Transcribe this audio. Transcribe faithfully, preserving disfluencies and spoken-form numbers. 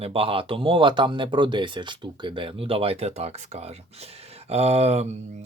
Небагато. Мова там не про десять штук іде, ну давайте так скажемо. Е,